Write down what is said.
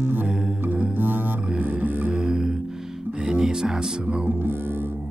እኔ ሳስበው።